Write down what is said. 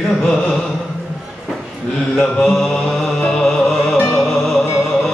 Là-bas, là-bas.